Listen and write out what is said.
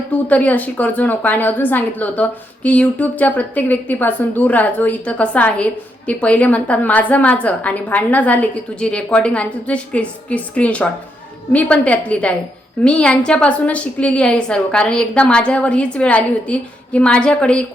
तू तरी अशी कर्जू नको. आणि अजून सांगितलं होतं की यूट्यूबच्या प्रत्येक व्यक्तीपासून दूर राहाजो. इथं कसं आहे की पहिले म्हणतात माझं माझं आणि भांडणं झाले की तुझी रेकॉर्डिंग आणि तुझे स्क्रीनशॉट. मी पण त्यातलीच आहे. मी यांच्यापासूनच शिकलेली आहे सर्व, कारण एकदा माझ्यावर हीच वेळ आली होती की माझ्याकडे.